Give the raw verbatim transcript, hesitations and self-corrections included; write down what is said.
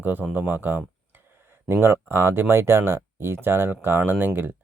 സ്വന്തമാക്കാം. നിങ്ങൾ ആദ്യമായിട്ടാണ് ഈ ചാനൽ കാണുന്നെങ്കിൽ.